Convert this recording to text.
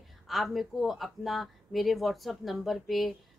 आप मेरे को अपना मेरे व्हाट्सअप नंबर पे।